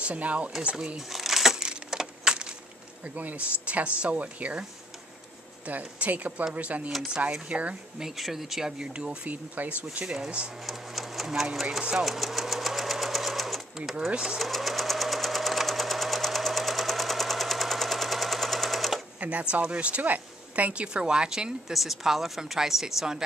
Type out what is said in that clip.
So now as we are going to test sew it here, the take-up levers on the inside here, make sure that you have your dual feed in place, which it is, and now you're ready to sew. Reverse. And that's all there is to it. Thank you for watching. This is Paula from Tri-State Sewing.